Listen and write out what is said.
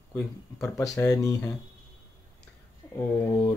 कोई पर्पस है नहीं है। और।